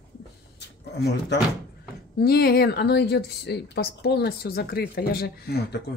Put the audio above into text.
А может так? Не, Ген, оно идет полностью закрыто. Я же... Ну, такой.